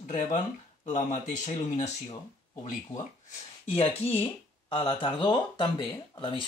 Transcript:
Reben la mateixa il·luminació obliqua. I aquí, a la tardor, també, la